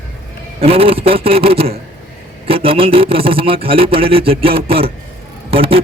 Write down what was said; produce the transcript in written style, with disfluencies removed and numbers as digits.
એમાં બહુ સ્પષ્ટ લખ્યું છે કે દમણ દીવ પ્રશાસનમાં ખાલી પડેલી જગ્યા ઉપર ભરતી.